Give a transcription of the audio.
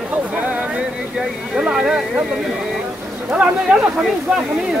يلا علاء، يلا بينا، يلا عم، يلا خميس بقى، خميس.